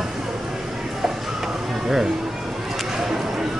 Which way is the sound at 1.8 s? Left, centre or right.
Centre.